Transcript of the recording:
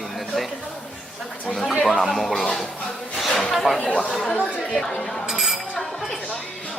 있는데 오늘 그건 안 먹으려고. 지금 토할 것 같아.